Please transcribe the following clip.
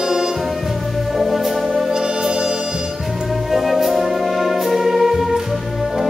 (no speech)